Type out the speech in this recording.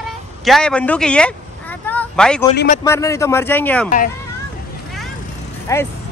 क्या है, बंदूक है ये? भाई, गोली मत मारना, नहीं तो मर जाएंगे हम.